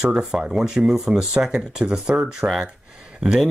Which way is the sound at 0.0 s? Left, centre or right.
Centre.